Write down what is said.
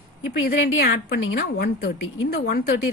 இப்போ இது ரெண்டையும் ஆட் பண்ணீங்கன்னா 130. இந்த 130.